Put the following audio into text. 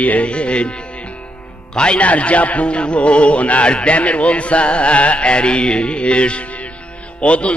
Kaynarca Pınar demir olsa erir. Odun.